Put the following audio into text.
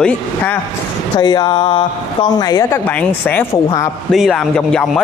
Ha. Thì con này á, các bạn sẽ phù hợp đi làm vòng vòng.